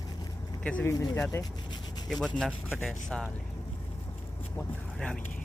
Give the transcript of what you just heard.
कैसे भी मिल जाते। ये बहुत नटखट है साले, बहुत हरामी है।